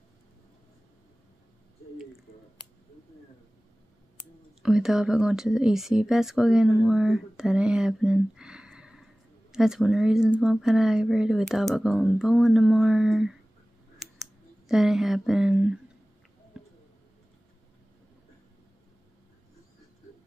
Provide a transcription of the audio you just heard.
We thought about going to the ECU basketball game tomorrow. That ain't happening. That's one of the reasons why I'm kind of aggravated. We thought about going bowling tomorrow. That ain't happening.